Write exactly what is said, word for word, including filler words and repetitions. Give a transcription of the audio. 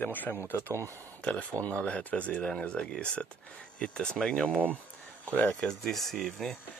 De most megmutatom, telefonnal lehet vezérelni az egészet. Itt ezt megnyomom, akkor elkezdi szívni.